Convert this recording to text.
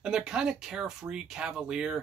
And they're kind of carefree, cavalier.